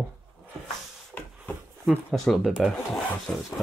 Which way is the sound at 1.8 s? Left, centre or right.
Centre.